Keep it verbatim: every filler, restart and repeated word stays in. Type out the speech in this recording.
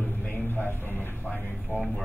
The main platform of climbing formwork.